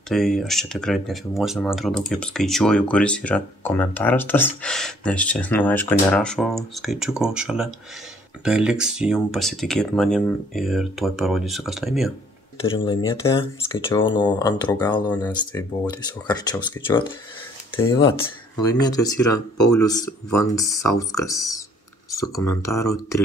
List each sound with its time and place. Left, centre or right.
0.1 s speech: centre
12.6 s speech: centre
19.3 s speech: left
19.7 s speech: centre